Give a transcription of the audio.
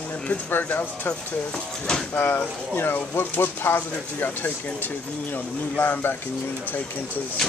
In Pittsburgh, that was a tough test. You know, what positives do y'all take into, you know, the new linebacking unit take into this?